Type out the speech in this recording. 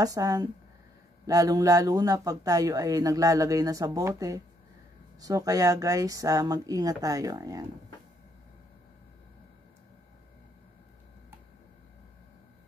Lalong-lalo na pag tayo ay naglalagay na sa bote. So kaya guys, mag-ingat tayo. Ayan.